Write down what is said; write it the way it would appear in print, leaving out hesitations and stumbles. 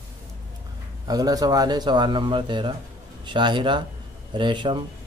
अगला सवाल है सवाल नंबर 13, शाहिरा रेशम।